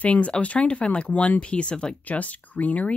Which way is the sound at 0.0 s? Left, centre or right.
Left.